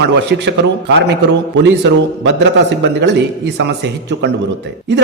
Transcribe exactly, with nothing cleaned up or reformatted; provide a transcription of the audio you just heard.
ಮಾಡುವ ಶಿಕ್ಷಕರು, ಕಾರ್ಮಿಕರು, ಪೊಲೀಸರು, ಭದ್ರತಾ ಸಿಬ್ಬಂದಿಗಳಲ್ಲಿ ಈ ಸಮಸ್ಯೆ ಹೆಚ್ಚು ಕಂಡುಬರುತ್ತೆ. ಇದರ.